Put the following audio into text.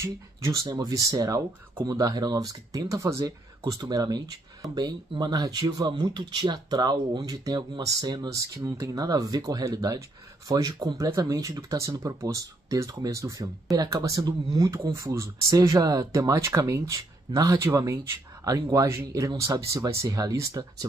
De um cinema visceral, como o Darren Aronofsky tenta fazer costumeiramente. Também uma narrativa muito teatral, onde tem algumas cenas que não tem nada a ver com a realidade, foge completamente do que está sendo proposto desde o começo do filme. Ele acaba sendo muito confuso, seja tematicamente, narrativamente, a linguagem, ele não sabe se vai ser realista, se